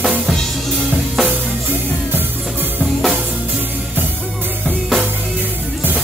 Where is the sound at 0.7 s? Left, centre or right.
Centre.